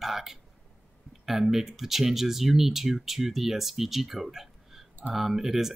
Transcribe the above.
Pack and make the changes you need to the SVG code. It is